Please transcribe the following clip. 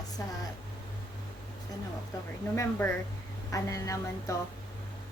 Sa ano, October, November, ano na naman to.